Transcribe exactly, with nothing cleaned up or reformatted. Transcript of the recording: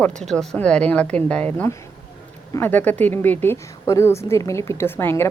കുറച്ച് ഡ്രസ്സും കാര്യങ്ങളൊക്കെ ഉണ്ടായിരുന്നു. അതൊക്കെ തിരുമ്പിയിട്ട് ഒരു ദിവസം തിരുമ്പിയിൽ പിറ്റേ ദിവസം ഭയങ്കര.